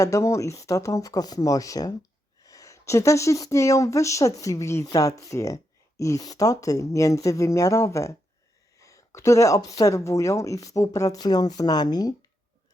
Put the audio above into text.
Świadomą istotą w kosmosie? Czy też istnieją wyższe cywilizacje i istoty międzywymiarowe, które obserwują i współpracują z nami?